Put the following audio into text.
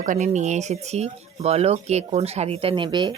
দোকানে নিয়ে এসেছি। বলো কে কোন শাড়িটা নেবে।